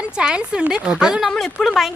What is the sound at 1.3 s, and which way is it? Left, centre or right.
Speech, centre.